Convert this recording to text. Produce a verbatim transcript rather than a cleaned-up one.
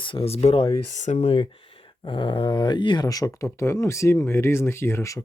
Збираю із семи е, іграшок, тобто, ну, сім різних іграшок.